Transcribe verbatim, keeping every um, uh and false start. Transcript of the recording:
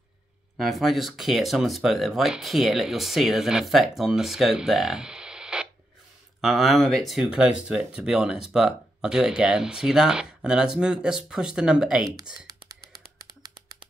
Now if I just key it, someone spoke there, if I key it, look, you'll see there's an effect on the scope there. I am a bit too close to it, to be honest, but I'll do it again. See that? And then let's move, let's push the number eight.